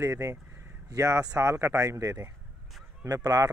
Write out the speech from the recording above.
ले दें या साल का टाइम दे दें, मैं प्लाट।